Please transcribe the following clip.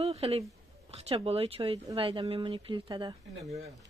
Хеле хча болои чой вайда мемони, плитада.